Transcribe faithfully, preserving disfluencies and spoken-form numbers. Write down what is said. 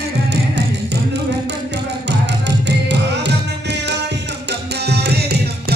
சொல்லுவேன் பஞ்சவர் பாரதத்தை. தன்னே தானினம் தன்னானே தினம்.